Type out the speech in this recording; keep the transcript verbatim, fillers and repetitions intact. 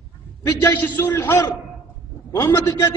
في الجيش السوري الحر. مهمة الكتيبة.